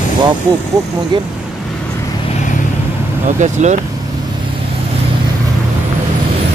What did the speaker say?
Bawa pupuk mungkin. Oke, sedulur.